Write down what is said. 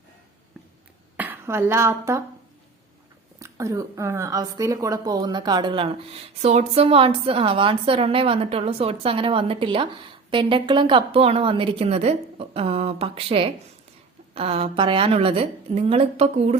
വല്ലാത്ത ഒരു അവസ്ഥയിൽ കൂടെ പോകുന്ന കാർഡുകളാണ്. സോട്ട്സും വാൺസ് ഒരെണ്ണേ വന്നിട്ടുള്ളൂ, സോട്ട്സ് അങ്ങനെ വന്നിട്ടില്ല. പെൻഡക്കിളും കപ്പുമാണ് വന്നിരിക്കുന്നത്. പക്ഷേ പറയാനുള്ളത്, നിങ്ങളിപ്പോൾ കൂടുതൽ